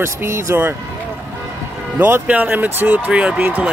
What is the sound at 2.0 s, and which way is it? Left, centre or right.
Speech, right.